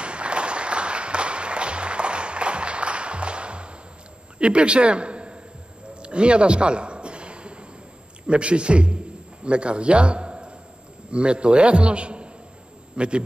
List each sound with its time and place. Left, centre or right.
0.0 s applause: right
4.4 s a man's voice: right
5.9 s a sound: right
8.3 s a man's voice: right